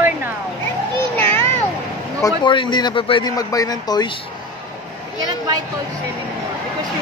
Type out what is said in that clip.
Now. Now. Pag 4, hindi na pa pwedeng mag-buy ng toys. You cannot buy toys anymore because you